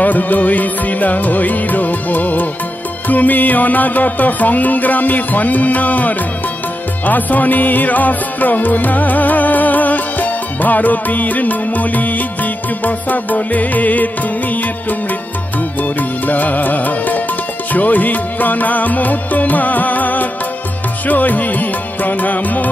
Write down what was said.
বৰদৈচিলা হৈ ৰব। তুমি অনাগত সংগ্ৰামী সৈন্যৰ আঁচনিৰ অস্ত্ৰ হলা, ভাৰতীৰ নুমলী জীক বচাবলে তুমি এটো মৃত্যু বৰিলা। শ্বহীদ প্ৰণাম তোমাক, শ্বহীদ প্ৰণাম।